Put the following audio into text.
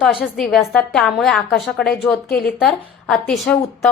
असेच दिवे असतात, त्यामुळे आकाशाकडे ज्योत केली तर अतिशय उत्तम.